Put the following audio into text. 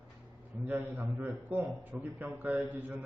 굉장히 강조했고, 조기평가의 기준은